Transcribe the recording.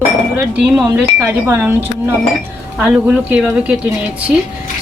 বন্ধুরা, ডিম অমলেট কারি বানানোর জন্য আমি আলুগুলোকে এভাবে কেটে নিয়েছি।